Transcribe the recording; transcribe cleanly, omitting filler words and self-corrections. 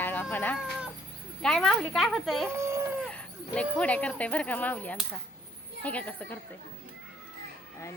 आगापणा. काय माऊली, काय होतंय? लय खोड्या करतोय बरं का माऊली आमचा. हे का कसं करतोय. आणि.